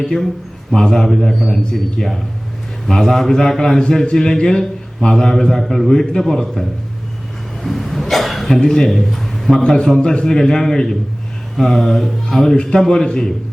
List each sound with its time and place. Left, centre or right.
0.7 s a man's voice: centre
9.6 s a man's voice: centre